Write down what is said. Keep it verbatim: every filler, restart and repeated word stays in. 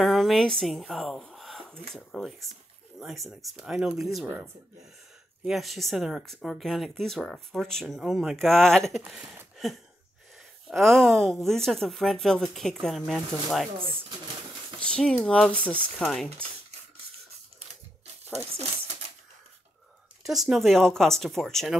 Are amazing. Oh, these are really nice and expensive. I know these were. Expensive, yes. Yeah, she said they're organic. These were a fortune. Oh my God. Oh, these are the red velvet cake that Amanda likes. Oh, she loves this kind. Prices. Just know they all cost a fortune.